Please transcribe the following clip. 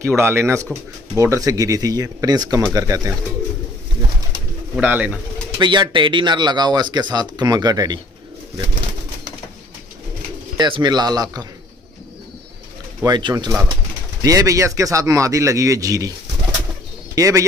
की उड़ा लेना इसको, बॉर्डर से गिरी थी ये, प्रिंस कमगर कहते हैं इसको, उड़ा लेना। भैया टेडी नर लगा हुआ इसके साथ, कमगर टेडी देखो, इसमें लाल आका, वाइट चोंच लाल। ये भैया इसके साथ मादी लगी हुई है जीरी। ये भैया।